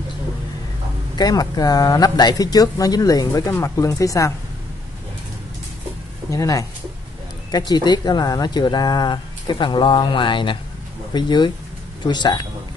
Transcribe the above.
Cái mặt nắp đậy phía trước nó dính liền với cái mặt lưng phía sau như thế này. Các chi tiết đó là nó chừa ra cái phần loa ngoài nè, phía dưới chui sạc.